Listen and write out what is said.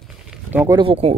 Então agora eu vou